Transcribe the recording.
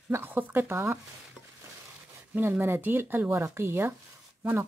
نأخذ قطعة من المناديل الورقية.